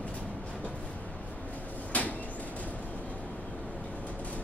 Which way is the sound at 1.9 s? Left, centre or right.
Left.